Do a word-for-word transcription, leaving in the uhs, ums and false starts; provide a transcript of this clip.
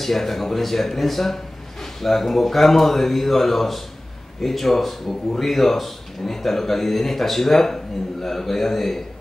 Esta conferencia de prensa la convocamos debido a los hechos ocurridos en esta localidad, en esta ciudad, en la localidad de